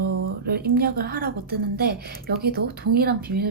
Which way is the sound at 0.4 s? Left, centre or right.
Right.